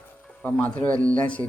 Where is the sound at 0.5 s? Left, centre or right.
Left.